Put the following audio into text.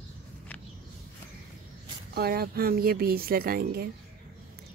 और अब हम ये बीज लगाएंगे।